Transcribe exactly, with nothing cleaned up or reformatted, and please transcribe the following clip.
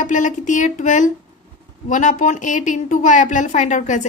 आपल्याला किती आहे twelve one upon eight into y आपल्याला फाइंड आउट करायचं.